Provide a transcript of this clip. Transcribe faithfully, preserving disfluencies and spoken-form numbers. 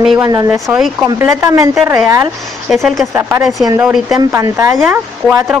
En donde soy completamente real, es el que está apareciendo ahorita en pantalla, cuatro.